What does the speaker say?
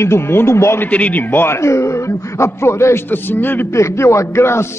Do mundo, o Mogli teria ido embora. A floresta sem ele perdeu a graça.